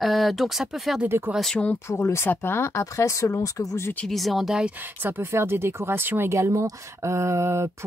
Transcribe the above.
Donc ça peut faire des décorations pour le sapin. Après, selon ce que vous utilisez en die, ça peut faire des décorations également pour